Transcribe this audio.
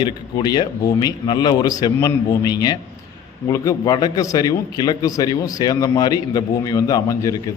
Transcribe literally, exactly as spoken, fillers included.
இருக்கக்கூடிய பூமி நல்ல ஒரு செம்மண் பூமிங்க. உங்களுக்கு வடக்கு சரிவும் கிழக்கு சரிவும் சேர்ந்த மாதிரி இந்த பூமி வந்து அமைஞ்சிருக்குது.